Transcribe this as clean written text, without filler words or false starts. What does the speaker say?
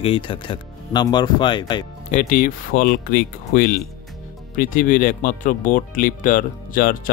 লেগেই থাকে। নাম্বার 5, এটি ফল ক্রিক হুইল, পৃথিবীর একমাত্র বোট লিফটার যার